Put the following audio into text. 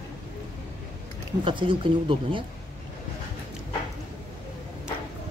Мне кажется, вилка неудобно, нет?